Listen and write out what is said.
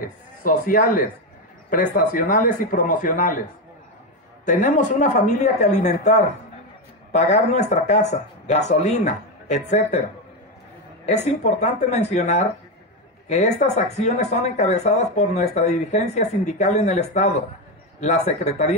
Sociales, prestacionales y promocionales. Tenemos una familia que alimentar, pagar nuestra casa, gasolina, etc. Es importante mencionar que estas acciones son encabezadas por nuestra dirigencia sindical en el Estado, la Secretaría.